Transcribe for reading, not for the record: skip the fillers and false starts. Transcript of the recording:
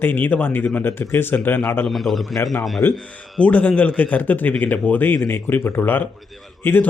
நீதவான் நீதிமன்றத்திற்கு சென்ற நாடாளுமன்ற உறுப்பினர் நாமல் ஊடகங்களுக்கு கருத்து தெரிவிக்கின்ற போது இதனை குறிப்பிட்டுள்ளார். இது.